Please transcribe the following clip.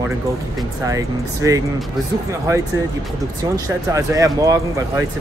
Modern Goalkeeping zeigen. Deswegen besuchen wir heute die Produktionsstätte, also eher morgen, weil heute